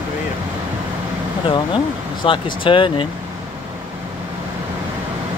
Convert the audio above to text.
I don't know. It's like it's turning.